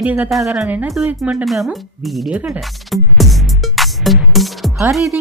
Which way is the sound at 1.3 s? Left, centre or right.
Centre.